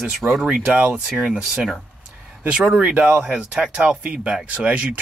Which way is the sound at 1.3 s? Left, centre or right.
Centre.